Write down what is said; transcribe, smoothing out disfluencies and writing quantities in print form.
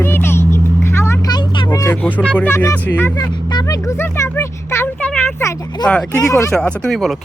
খাবার খাই, ওকে গোসল করিয়ে দিয়েছি। তারপরে গোসল, তারপরে তারপরে তারপরে কি কি করেছো? আচ্ছা তুমি বলো।